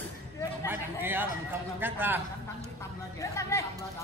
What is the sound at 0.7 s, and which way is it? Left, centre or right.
A man's voice, centre.